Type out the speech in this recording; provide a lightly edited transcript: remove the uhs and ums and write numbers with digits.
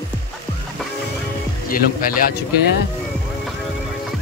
ये लोग पहले आ चुके हैं।